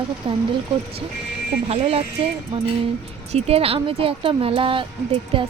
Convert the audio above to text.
দেখো প্যান্ডেল করছে, খুব ভালো লাগছে। মানে শীতের আমেজে একটা মেলা দেখতে।